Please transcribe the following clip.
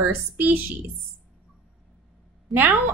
Per species. Now